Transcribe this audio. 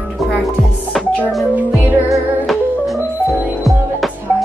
To practice German Lieder. I'm feeling a little bit tired.